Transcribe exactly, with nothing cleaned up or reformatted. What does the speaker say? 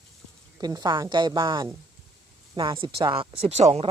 เป็นฟางใกล้บ้าน นาสิบสามสิบสอง